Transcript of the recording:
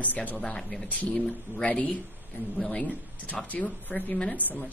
Schedule that. We have a team ready and willing to talk to you for a few minutes and let